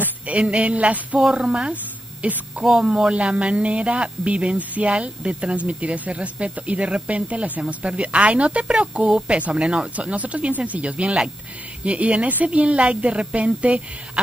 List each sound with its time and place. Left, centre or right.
0.0 s a sound: right
1.3 s speech: right
9.0 s speech: centre